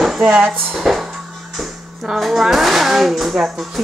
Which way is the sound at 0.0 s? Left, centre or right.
Centre.